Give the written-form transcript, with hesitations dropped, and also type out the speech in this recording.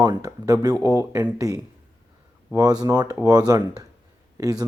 Want, WONT, was not, wasn't, is.